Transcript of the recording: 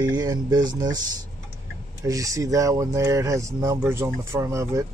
In business. As you see that one there, it has numbers on the front of it.